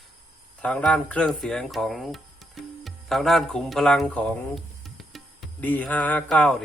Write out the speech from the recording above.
ทางด้านเครื่องเสียงของ ทางด้านขุมพลังของ D559